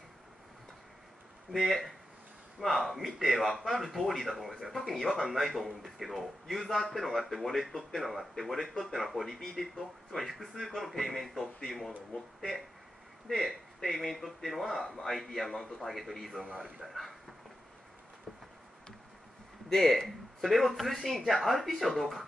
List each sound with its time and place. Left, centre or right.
1.5 s a man's voice: centre
16.4 s a man's voice: right
16.8 s a man's voice: centre
19.7 s a man's voice: centre